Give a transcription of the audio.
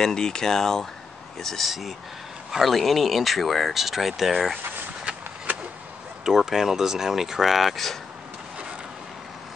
Decal. You guys just see hardly any entry wear. It's just right there. Door panel doesn't have any cracks.